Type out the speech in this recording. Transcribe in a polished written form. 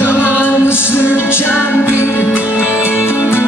Come on, Mr. John B.